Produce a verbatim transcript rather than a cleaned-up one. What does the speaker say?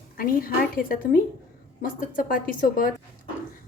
आणि हा ठेचा तुम्ही मस्त चपातीसोबत.